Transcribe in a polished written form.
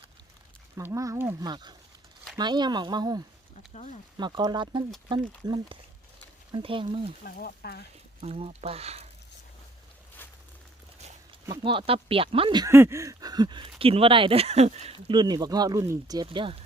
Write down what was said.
หมักมาโอ้หมัก หมักอีหยังหมักมาโอ้ หมักเกาลัด หมักเกาลัดมันแทงมือ หมักเงาะปลา หมักเงาะป่า หมักเงาะตะเปียกมัน กินว่าได้เด้อรุ่นนี้บักเงาะรุ่นนี้เจ็บเด้อ